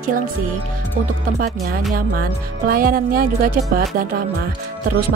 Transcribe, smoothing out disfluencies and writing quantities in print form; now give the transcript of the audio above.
Cileungsi. Untuk tempatnya nyaman, pelayanannya juga cepat dan ramah. Terus